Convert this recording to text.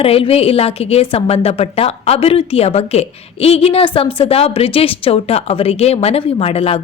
Railway ಇಲಾಖೆಗೆ ಸಂಬಂಧಪಟ್ಟ ಅಭಿವೃದ್ಧಿಯ ಬಗ್ಗೆ ಈಗಿನ ಸಂಸದ ಬ್ರಿಜೇಶ್ ಚೌಟ ಅವರಿಗೆ ಮನವಿ ಮಾಡಲಾಗುತ್ತದೆ.